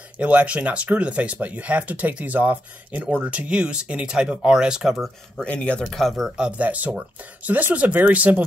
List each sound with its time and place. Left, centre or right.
0.2 s speech: centre
5.4 s speech: centre
5.9 s speech: centre